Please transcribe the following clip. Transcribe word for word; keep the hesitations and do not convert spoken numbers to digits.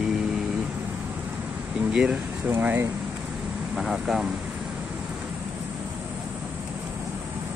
Di pinggir Sungai Mahakam.